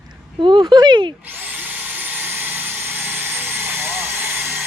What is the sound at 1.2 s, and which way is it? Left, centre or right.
Tools, right.